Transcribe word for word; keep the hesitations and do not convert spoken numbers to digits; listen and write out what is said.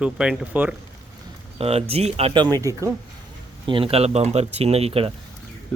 Two point four G automatic. వెనకాల bumper చిన్నగా ఇక్కడ.